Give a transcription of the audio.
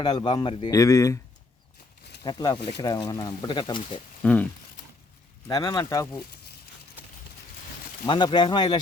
బామ్మరిది. ఏది? కట్టలాపలు ఇక్కడ మన బుట్టకట్ట అమ్మితే. దామే మన టాపు. మన ఎకరం 5 లక్షలు.